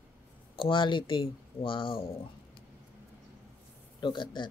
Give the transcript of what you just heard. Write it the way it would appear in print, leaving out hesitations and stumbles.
Quality. Wow. Look at that.